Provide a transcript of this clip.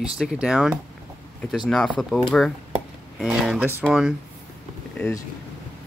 You stick it down, it does not flip over. And this one is